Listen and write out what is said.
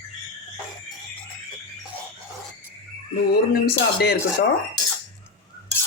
இன்னும் ஒரு நிமிஷம் அப்படியே இருக்கட்டும்.